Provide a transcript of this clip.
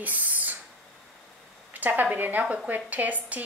Ukitaka biriani yako ikuwe tasty.